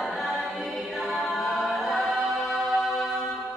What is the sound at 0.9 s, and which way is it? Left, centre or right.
A capella, centre.